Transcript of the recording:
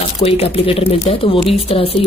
आपको एक एप्लीकेटर मिलता है, तो वो भी इस तरह से।